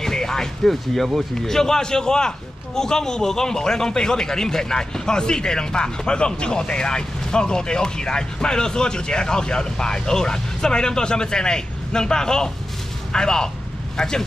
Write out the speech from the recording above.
厉害。这有饲啊，无饲的。小可小可，有讲有无讲无，咱讲八我袂共恁骗来。吼，四块200，我讲这五块来，吼，五块好起来，莫啰嗦，我就一个搞起来200个就好来。三百点多啥物钱呢？200块，爱无？啊，正。